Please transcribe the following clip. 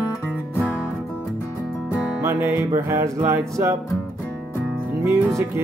My neighbor has lights up and music.